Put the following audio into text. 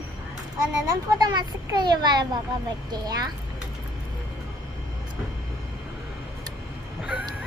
오늘은 포도맛 스크류바를 먹어볼게요.